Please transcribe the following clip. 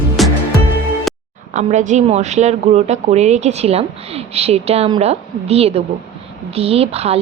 আমরা যেই মশলার গুঁড়োটা করে রেখেছিলাম সেটা আমরা দিয়ে দেবো। দিয়ে ভালো।